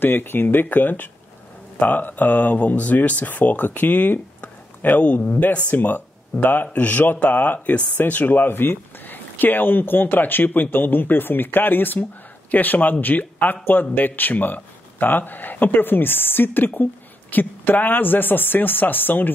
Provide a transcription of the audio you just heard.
Tem aqui em decante, tá? Vamos ver se foca aqui. É o Décima da JA Essence de La Vie, que é um contratipo então de um perfume caríssimo, que é chamado de Aqua Decima, tá? É um perfume cítrico que traz essa sensação de